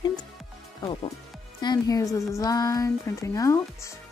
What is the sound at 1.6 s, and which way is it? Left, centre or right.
Speech, centre.